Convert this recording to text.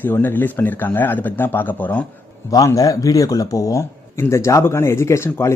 ஒன்று ரிலீஸ் பண்ணியிருக்காங்க. அதை பற்றி தான் பார்க்க போகிறோம். வாங்க, வீடியோக்குள்ளே போவோம். இந்த ஜாபுக்கான எஜுகேஷன்.